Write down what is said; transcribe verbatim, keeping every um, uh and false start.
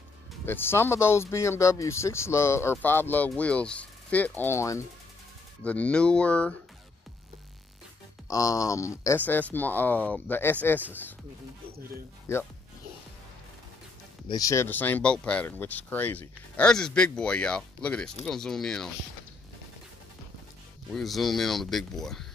That some of those B M W six lug or five lug wheels fit on the newer um, S S, uh, the S S's. Mm-hmm, they do. Yep. They share the same bolt pattern, which is crazy. Ours is big boy, y'all. Look at this. We're gonna zoom in on it. We're gonna zoom in on the big boy.